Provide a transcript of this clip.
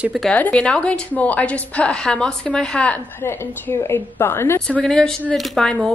Super good. We are now going to the mall. I just put a hair mask in my hair and put it into a bun. So we're gonna go to the Dubai Mall.